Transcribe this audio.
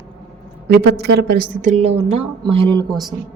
విపత్కర పరిస్థితుల్లో ఉన్న మహిళల కోసం.